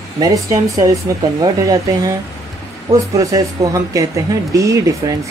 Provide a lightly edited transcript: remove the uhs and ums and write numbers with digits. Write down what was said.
Meristem sales में convert हो जाते हैं। उस प्रोसेस को हम कहते हैं डी।